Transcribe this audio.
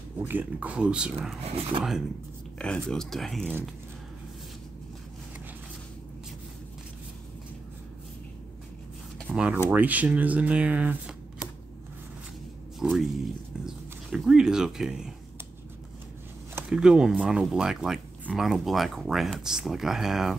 We're getting closer. We'll go ahead and add those to hand. Moderation is in there. Greed is okay. Could go on mono black, like mono black rats, like I have.